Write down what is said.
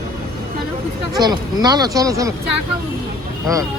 চলো ফুচকা। চলো, না না, চলো চলো। চা খাবো। হ্যাঁ।